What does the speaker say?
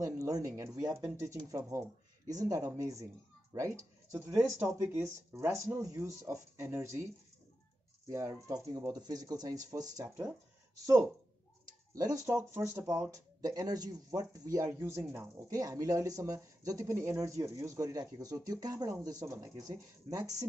Learning, and we have been teaching from home. Isn't that amazing, right? So today's topic is rational use of energy. We are talking about the physical science first chapter. So let us talk first about the energy what we are using now, okay? हामीले अहिलेसम्म जति पनि एनर्जीहरू use गरिराखेको छौँ, त्यो कहाँबाट आउँदैछ भन्दाखेरि चाहिँ म्याक्सिमम्।